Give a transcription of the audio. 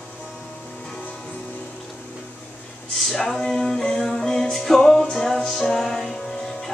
It's silent and it's cold outside.